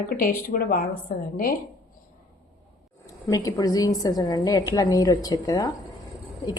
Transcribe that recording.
Taste కూడా బాగా వస్తుందండి. మీకు ఇప్పుడు చూపిస్తుంది చూడండి ఎట్లా నీరు వచ్చేస్తుందో.